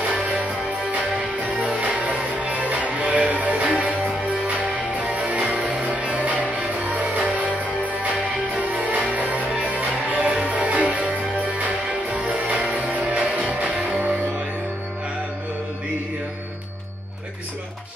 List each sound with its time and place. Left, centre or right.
0.0 s music: right